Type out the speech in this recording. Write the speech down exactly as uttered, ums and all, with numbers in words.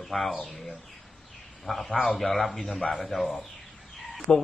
พระออกนี้ พระพระออกจากรับบิณฑบาตก็จะออก